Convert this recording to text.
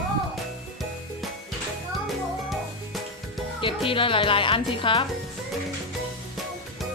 เก็บทีละหลาย ๆ อันสิครับ